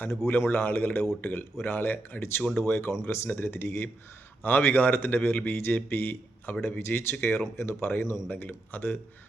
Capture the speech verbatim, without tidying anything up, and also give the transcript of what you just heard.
അനുകൂലമുള്ള ആളുകളുടെ വോട്ടുകൾ ഒരാളെ അടിച്ചുകൊണ്ടുപോയ കോൺഗ്രസിനെതിരെ തിരിയുകയും ആ വികാരത്തിന്റെ പേരിൽ B J P അവിടെ വിജയിച്ചു കയറും എന്ന് പറയുന്നുണ്ടെങ്കിലും അത്.